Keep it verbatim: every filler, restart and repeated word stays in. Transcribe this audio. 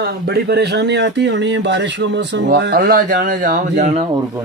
बड़ी परेशानी आती होनी है बारिश का मौसम है। अल्लाह जाने जहाँ जाना और।